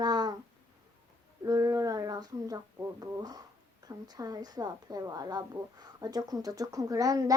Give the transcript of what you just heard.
룰루랄라 손잡고 뭐 경찰서 앞에 와라 뭐 어쩌쿵 저쩌쿵 그랬는데.